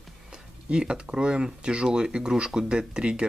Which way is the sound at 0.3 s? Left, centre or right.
Right.